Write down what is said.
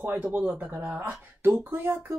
ホワイトボードだったから、あ、毒薬。